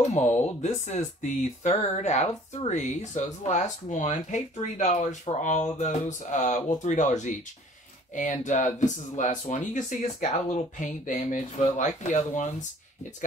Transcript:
Mold. This is the third out of three, so it's the last one. Paid $3 for all of those, well, $3 each. And this is the last one. You can see it's got a little paint damage, but like the other ones, it's got